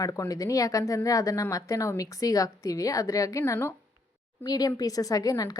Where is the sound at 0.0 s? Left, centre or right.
Left.